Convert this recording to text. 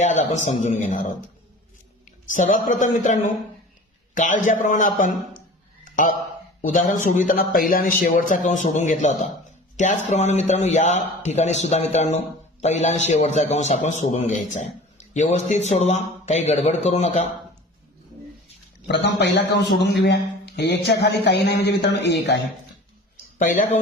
आज आपण समजून घेणार आहोत. सर्वात प्रथम मित्रांनो, काल ज्याप्रमाणे आपण उदाहरण सोडविताना पहिला आणि शेवटचा कंस सोडून घेतला होता, त्याचप्रमाणे मित्रांनो, या ठिकाणी सुद्धा मित्रांनो, पहिला आणि शेवटचा कंस आपण सोडून घ्यायचा आहे. व्यवस्थित सोडवा, काही गडबड करू नका. प्रथम पहिला कंस सोडून घेऊया. एकच्या खाली काही नाही म्हणजे मित्रांनो, एक आहे. पहिल्या कंस.